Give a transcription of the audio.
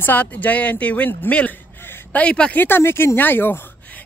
Sa JNT Windmill. Ta ipakita mi kinyayo.